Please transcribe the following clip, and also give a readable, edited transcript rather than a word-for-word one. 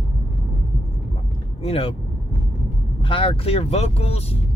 You know, higher clear vocals.